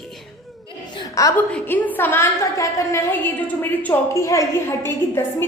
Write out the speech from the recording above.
अब इन सामान का क्या करना है, ये जो मेरी चौकी है ये हटेगी 10वीं।